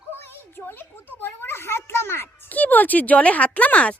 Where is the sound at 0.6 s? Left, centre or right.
Left.